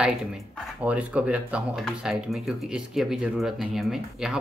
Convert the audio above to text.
Side में, और इसको भी रखता हूँ अभी साइड में क्योंकि इसकी अभी ज़रूरत नहीं है हमें। यहाँ।